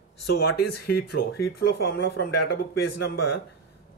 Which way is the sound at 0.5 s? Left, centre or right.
Left.